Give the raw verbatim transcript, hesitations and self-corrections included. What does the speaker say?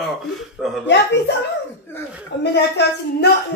No, no. You feel something? I'm not touch nothing.